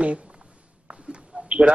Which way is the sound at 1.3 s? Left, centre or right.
Right.